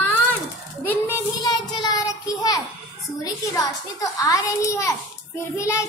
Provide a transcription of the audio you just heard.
दिन में भी लाइट जला रखी है, सूर्य की रोशनी तो आ रही है, फिर भी लाइट।